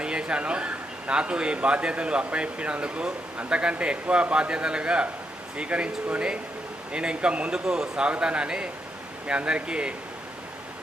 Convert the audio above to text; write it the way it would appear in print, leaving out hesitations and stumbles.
పనిచేశాను. నాకు ఈ బాధ్యతలు అప్పచెప్పినందుకు అంతకంటే ఎక్కువ బాధ్యతలుగా స్వీకరించుకొని నేను ఇంకా ముందుకు సాగుతానని మీ అందరికీ.